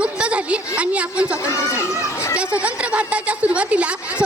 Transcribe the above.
मुक्त झाली आणि आपण स्वतंत्र झालो. त्या स्वतंत्र भारताच्या सुरुवातीला.